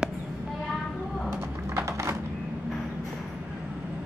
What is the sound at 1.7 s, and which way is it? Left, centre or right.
Crushing, right.